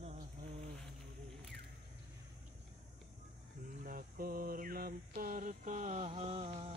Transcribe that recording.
না করলাম তার।